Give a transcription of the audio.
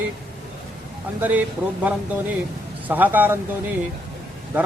అందరి ప్రోద్బలంతో సహకారంతో.